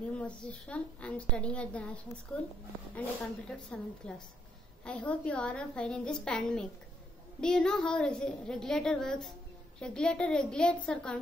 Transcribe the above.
Moses. I am studying at the National School and I completed 7th class. I hope you all are fine in this pandemic. Do you know how regulator works? Regulator regulates or